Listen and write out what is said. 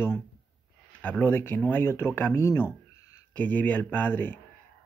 Habló de que no hay otro camino que lleve al Padre.